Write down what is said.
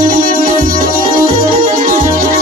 (no speech)